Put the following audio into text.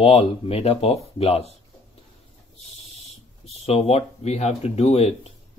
Wall made up of glass. So what we have to do it,